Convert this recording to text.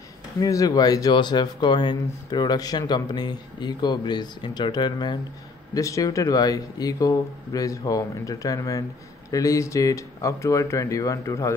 Music by Joseph Cohen. Production company Echo Bridge Entertainment. Distributed by Echo Bridge Home Entertainment. Release date October 21,